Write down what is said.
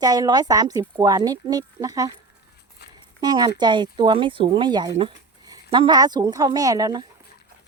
ใจ130กว่านิดๆนะคะ แม่งามใจตัวไม่สูงไม่ใหญ่เนาะ น้ำว้าสูงเท่าแม่แล้วนะ